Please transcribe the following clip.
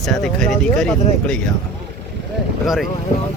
સાથે ખરીદી કરી નીકળી ગયા ઘરે.